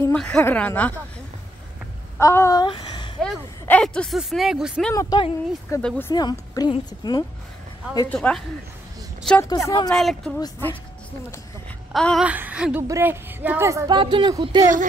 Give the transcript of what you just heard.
Има храна. Ето с него сме, ма той не иска да го снимам принципно. Е това. Защото снимам на електробусите. Добре, тук е спато на хотела.